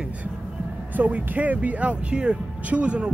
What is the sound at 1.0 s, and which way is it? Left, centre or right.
Speech, right.